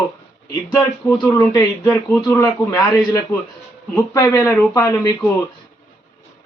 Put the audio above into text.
ఇద్దరు కూతుర్లు ఉంటే ఇద్దరు కూతుర్లకు మ్యారేజ్లకు 30,000 రూపాయలు మీకు.